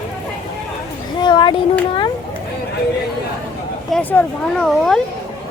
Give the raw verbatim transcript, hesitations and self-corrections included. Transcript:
હે વાડીનું નામ કેશોર ભાનો હોલ.